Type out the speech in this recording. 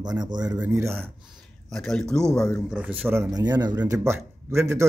Van a poder venir acá al club, va a haber un profesor a la mañana durante todo.